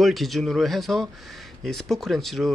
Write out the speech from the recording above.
그걸 기준으로 해서 이 스포크 렌치로